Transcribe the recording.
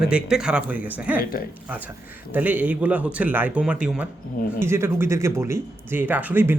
দেখতে খারাপ হয়ে গেছে। হ্যাঁ, এটাই। আচ্ছা, তাহলে এইগুলা হচ্ছে লাইপোমা টিউমার। যেটা রুগীদেরকে বলি যে এটা আসলেই।